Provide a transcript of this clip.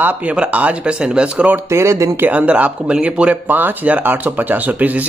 आप यहाँ पर आज पैसे इन्वेस्ट करो और 13 दिन के अंदर आपको मिलेंगे पूरे 5,850 रुपए।